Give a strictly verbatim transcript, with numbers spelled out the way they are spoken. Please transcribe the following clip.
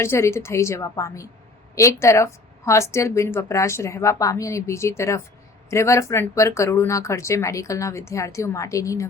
જર્જરિત થઈ જવા પામી. એક તરફ હોસ્ટેલ બિનવપરાશ રહેવા પામી અને બીજી તરફ રિવરફ્રન્ટ પર કરોડોના ખર્ચે મેડિકલના વિદ્યાર્થીઓ માટેની.